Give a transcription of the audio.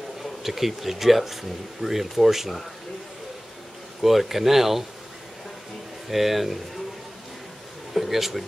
to keep the Japs from reinforcing Guadalcanal. And I guess we